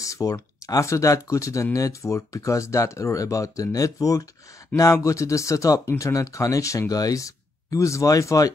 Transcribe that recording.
After that, go to the network because that error about the network. Now go to the setup internet connection guys. Use Wi-Fi.